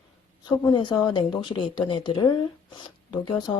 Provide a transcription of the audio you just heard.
소분해서 냉동실에 있던 애들을 녹여서.